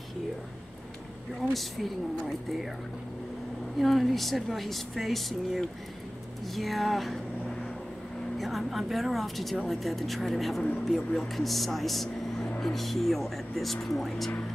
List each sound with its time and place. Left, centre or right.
1.5 s speech: centre
3.8 s speech: centre